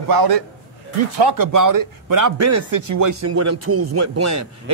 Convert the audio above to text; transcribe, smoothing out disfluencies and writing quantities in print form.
About it. You talk about it, but I've been in a situation where them tools went blam.